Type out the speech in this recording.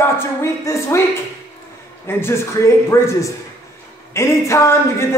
Out your week this week and just create bridges. Anytime you get